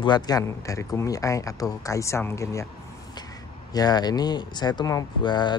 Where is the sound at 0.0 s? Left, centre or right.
Centre.